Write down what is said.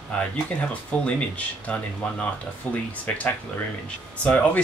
You can have a full image done in one night, a fully spectacular image. So obviously